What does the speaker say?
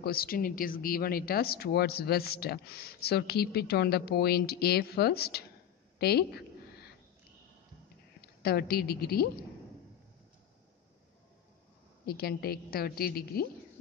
Question it is given it as towards west. So keep it on the point A first. Take 30 degree. You can take 30 degree.